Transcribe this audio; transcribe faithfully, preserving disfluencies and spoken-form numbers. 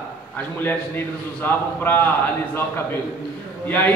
as mulheres negras usavam para alisar o cabelo. E aí